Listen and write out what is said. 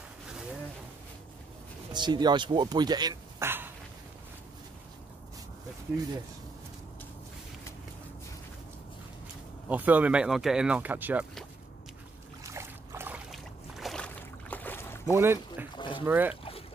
Yeah. See the ice water boy get in. Let's do this. I'll film it, mate, and I'll get in and I'll catch you up. Morning, there's Maria.